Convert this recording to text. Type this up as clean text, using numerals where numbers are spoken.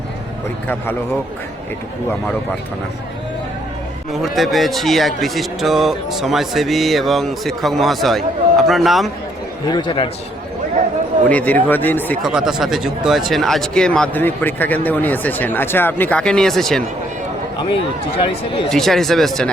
পরীক্ষা ভালো হোক, এটুকু আমারও প্রার্থনা। মুহূর্তে পেয়েছি এক বিশিষ্ট সমাজসেবী এবং শিক্ষক মহাশয়। আপনার নাম? হিরু চ্যাটার্জি। উনি দীর্ঘদিন শিক্ষকতার সাথে যুক্ত আছেন। আজকে মাধ্যমিক পরীক্ষা কেন্দ্রে উনি এসেছেন। আচ্ছা, আপনি কাকে নিয়ে এসেছেন? আমি টিচার হিসেবে। টিচার হিসেবে এসেছেন।